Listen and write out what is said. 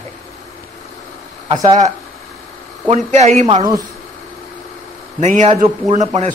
असा कोणत्याही माणूस नाही आहे जो पूर्णपणे.